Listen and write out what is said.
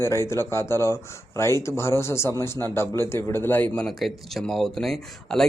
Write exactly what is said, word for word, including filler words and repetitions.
రైతుల ఖాతాలో రైతు భరోసా సంబంధించిన డబ్బులు అయితే విడుదల మనకైతే జమ అవుతున్నాయి. అలాగే.